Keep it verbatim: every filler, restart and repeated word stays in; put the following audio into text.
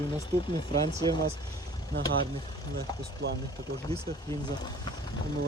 Наступний Франція у нас на гарних легкосплавних також дисках, лінза.